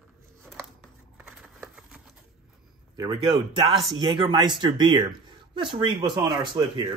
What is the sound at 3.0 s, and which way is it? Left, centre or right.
Speech, centre.